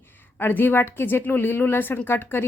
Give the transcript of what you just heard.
અડધી વાટકી જેટલું લીલું લસણ કટ કરી.